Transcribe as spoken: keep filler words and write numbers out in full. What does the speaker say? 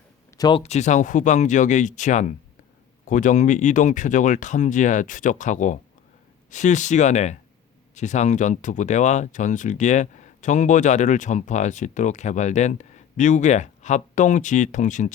적 지상 후방 지역에 위치한 고정밀 이동 표적을 탐지해 추적하고 실시간에 지상 전투부대와 전술기에 정보 자료를 전파할 수 있도록 개발된 미국의 합동 지휘통신.